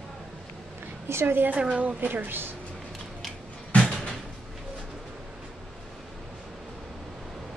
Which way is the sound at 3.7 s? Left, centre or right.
Left.